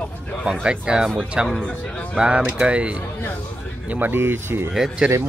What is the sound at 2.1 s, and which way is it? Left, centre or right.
Speech, centre.